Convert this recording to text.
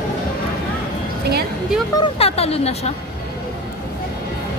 Tingin? Hindi ba parang tatalon na siya?